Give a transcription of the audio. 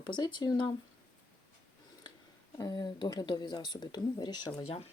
Пропозицію на доглядові засоби, тому вирішила я.